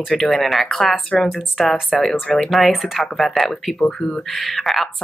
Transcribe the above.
We're doing in our classrooms and stuff. So it was really nice to talk about that with people who are outside.